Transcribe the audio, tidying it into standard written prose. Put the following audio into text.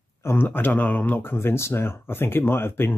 I don't know, I'm not convinced now. I think it might have been